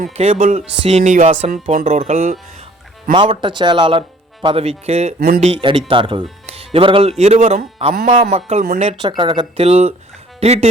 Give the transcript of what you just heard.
Cable Srinivasan போன்றோர்கள் மாவட்ட செயலாளர் பதவிக்கு முண்டி அடித்தார்கள். இவர்கள் இருவரும் அம்மா மக்கள் முன்னேற்றக் கழகத்தில் டிடி.